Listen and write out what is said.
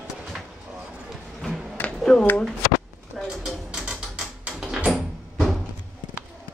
Doors closing.